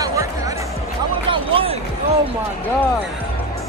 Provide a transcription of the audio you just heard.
I would have got one. Oh my God.